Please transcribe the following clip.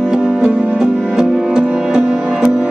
(no speech)